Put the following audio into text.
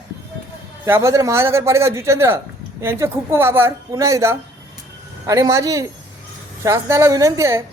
त्याबद्दल महानगरपालिका जुचंद्र यांचे खूप खूप आभार पुन्हा एकदा. आणि माझी शासनाला विनंती आहे.